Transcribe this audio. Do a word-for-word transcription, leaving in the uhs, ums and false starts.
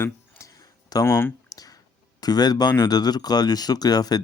Tamam. Küvet banyodadır. Kalyosu kıyafet.